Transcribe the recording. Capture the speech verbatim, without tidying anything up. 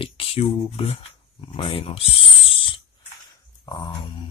Cubed minus um.